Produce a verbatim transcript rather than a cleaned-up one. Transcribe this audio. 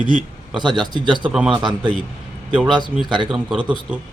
निधी कसा जास्तीत जास्त प्रमाणात आणता येईल तेवढाच मी कार्यक्रम करत असतो.